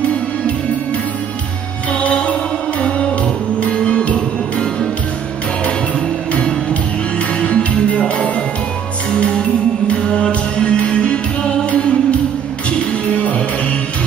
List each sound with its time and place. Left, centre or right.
1.9 s music: left
3.5 s music: left
6.3 s music: left
13.1 s music: left